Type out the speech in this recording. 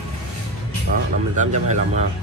Đó, 58.25 ha.